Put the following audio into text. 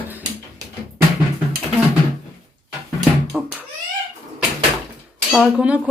Hop. Balkona.